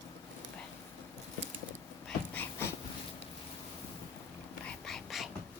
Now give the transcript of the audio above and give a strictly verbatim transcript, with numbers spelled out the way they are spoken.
ไป ไปไปไป ไปไปไป